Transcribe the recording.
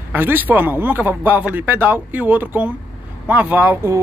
As duas formas, uma com a válvula de pedal e o outro com uma válvula,